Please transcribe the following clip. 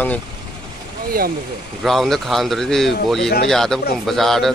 ꯒ꯭ꯔꯥꯎꯟꯗ ꯈꯥꯝꯗ꯭ꯔꯗꯤ ꯕꯣꯜ ꯌꯦꯡꯕ ꯌꯥꯗꯕꯒꯨꯝ ꯕꯖꯥꯔꯗ꯫